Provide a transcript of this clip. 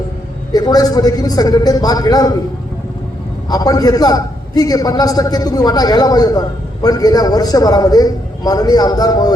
19मध्ये की मी संघटनेत भाग घेणार नाही. आपण घेतला, ठीक आहे, 50% तुम्ही वाटा घ्यायला पाहिजे होता, पण गेल्या वर्षभरामध्ये माननीय आमदार.